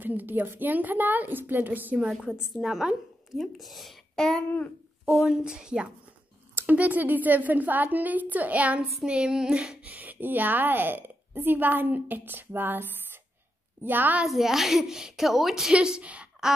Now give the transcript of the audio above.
Findet ihr auf ihrem Kanal. Ich blende euch hier mal kurz den Namen an. Hier. Und ja. Bitte diese 5 Arten nicht zu ernst nehmen. Ja, sie waren etwas, ja, sehr chaotisch.